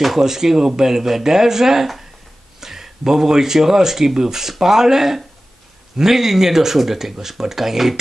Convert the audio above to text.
Wojciechowskiego w Belwederze, bo Wojciechowski był w Spale. Nigdy nie doszło do tego spotkania. I